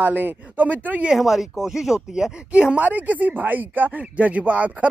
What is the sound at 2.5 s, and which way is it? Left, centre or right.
Speech, right.